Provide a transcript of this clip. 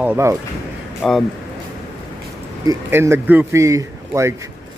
All about. In the goofy, like,